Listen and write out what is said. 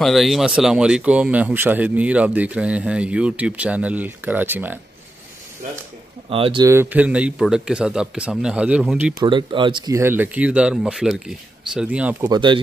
रहीम, अस्सलाम वालेकुम। मैं हूं शाहिद मीर, आप देख रहे हैं YouTube channel Karachi man. आज फिर नई प्रोडक्ट के साथ आपके सामने हाजिर हूं जी। प्रोडक्ट आज की है लकीरदार मफलर की। सर्दियां आपको पता है जी।